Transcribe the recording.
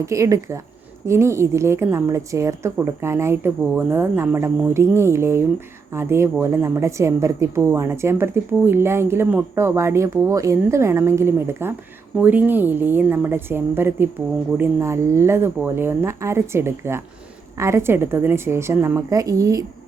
എടുക്കുക. ഇനി ഇതിലേക്ക് നമ്മൾ ചേർത്ത് കൊടുക്കാനായിട്ട് പോകുന്നത് നമ്മുടെ മുരിങ്ങയിലയും അതേപോലെ നമ്മുടെ ചെമ്പരത്തിപ്പൂവാണ്. ചെമ്പരത്തിപ്പൂവ് ഇല്ല എങ്കിൽ മുട്ടോ വാടിയ പൂവോ എന്ത് വേണമെങ്കിലും എടുക്കാം. മുരിങ്ങയിലയും നമ്മുടെ ചെമ്പരത്തിപ്പൂവും കൂടി നല്ലതുപോലെ ഒന്ന് അരച്ചെടുക്കുക. അരച്ചെടുത്തതിന് ശേഷം നമുക്ക് ഈ